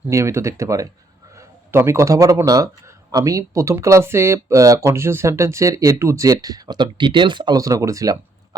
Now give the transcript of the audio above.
নিয়মিত দেখতে পারে। তো আমি কথা বাড়াবো না। আমি প্রথম ক্লাসে কন্ডিশনাল সেন্টেন্সের A to Z অর্থাৎ ডিটেলস আলোচনা করেছিলাম।